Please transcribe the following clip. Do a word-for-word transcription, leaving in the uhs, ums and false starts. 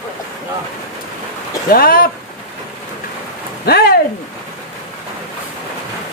Siap. Nine.